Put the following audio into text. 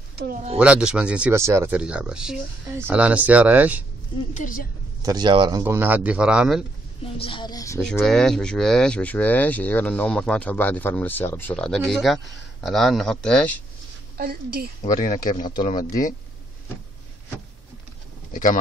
ولا تدوس بنزين، سيب السيارة ترجع بس. أيوة. الآن السيارة إيش؟ ترجع. ترجع ورا. نقوم نهدي فرامل. نمسح عليها. بشويش بشويش بشويش. أيوه، لأنه أمك ما تحب أحد يفرمل السيارة بسرعة. دقيقة. الآن نحط إيش؟ ال D. ورينا كيف نحط لهم ال D. كم.